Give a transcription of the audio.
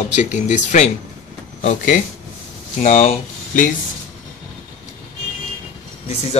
Object in this frame. Okay, now please, this is